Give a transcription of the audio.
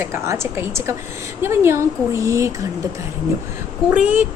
ചെക്ക, ആ ചെക്ക, ഈ ചെക്ക. ഞാൻ കുറേ കണ്ട് കരഞ്ഞു, കുറേ.